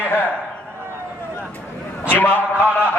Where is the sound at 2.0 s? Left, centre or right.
Left.